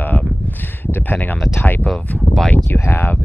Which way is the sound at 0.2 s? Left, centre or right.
Right.